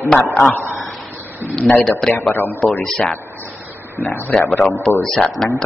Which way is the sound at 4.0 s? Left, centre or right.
Left.